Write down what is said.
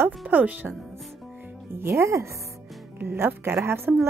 Potions. Yes, love, gotta have some love.